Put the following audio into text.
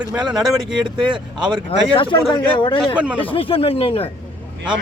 மேல நடவடிக்கை எடுத்து அவருக்கு கையெழுத்து போடுறதுக்கு சஸ்பெண்ட் பண்ணணும். டிஸ்மிஸ் பண்ணணும்.